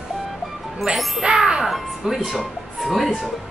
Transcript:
ました。すごいでしょ、すごいでしょ。